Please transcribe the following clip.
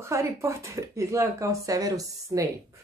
Harry Potter izgleda kao Severus Snape.